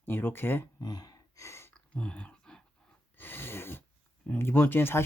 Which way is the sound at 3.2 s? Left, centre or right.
Left.